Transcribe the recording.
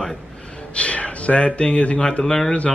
Sad thing is he gonna have to learn his own.